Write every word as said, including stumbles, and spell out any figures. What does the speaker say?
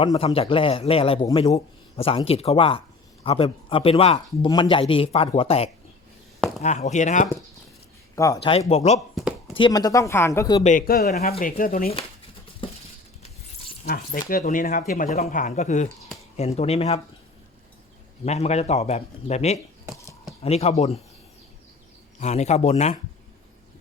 มาทำจากแร่แร่อะไรผมไม่รู้ ภาษาอังกฤษเขาว่า เอาไปเอาเป็นว่ามันใหญ่ดีฟาดหัวแตก อ่ะโอเคนะครับ ก็ใช้บวกลบที่มันจะต้องผ่านก็คือเบรกเกอร์นะครับเบรกเกอร์ตัวนี้ อ่ะเบรกเกอร์ตัวนี้นะครับ ที่มันจะต้องผ่านก็คือเห็นตัวนี้ไหมครับ เห็นไหมมันก็จะต่อแบบแบบนี้ อันนี้เข้าบน อ่านี่เข้าบนนะ